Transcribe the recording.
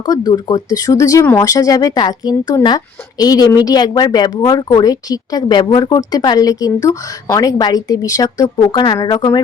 দূর করতে। শুধু যে মশা যাবে তা কিন্তু না, এই রেমেডি একবার ব্যবহার করে ঠিকঠাক ব্যবহার করতে পারলে কিন্তু অনেক বাড়িতে বিষাক্ত পোকা, নানা রকমের।